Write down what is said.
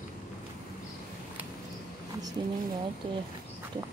Di sini nggak ada ya. Udah.